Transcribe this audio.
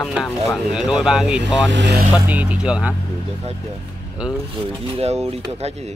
Làm khoảng đôi 3.000 con xuất đi thị trường hả? Gửi cho khách. Ừ. Gửi đi đâu đi cho khách chứ gì?